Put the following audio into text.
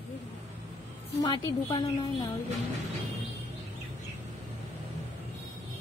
মাটি ঢুকানো নয় না, ওই জন্য।